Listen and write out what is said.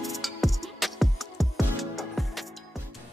(no speech)